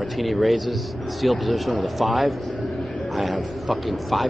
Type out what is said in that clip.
Martini raises steal position with a 5. I have fucking 5.